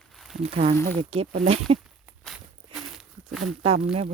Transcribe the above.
ข้างๆ บ่อยากเก็บปานใด มันต่ำเนี่ย